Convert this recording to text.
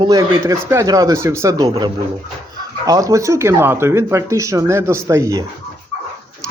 Було якби і 35 градусів, все добре було. А от в оцю кімнату він практично не достає.